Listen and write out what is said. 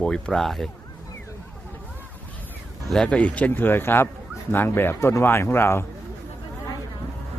ปรยปลาย และก็อีกเช่นเคยครับ นางแบบต้นว่านของเรา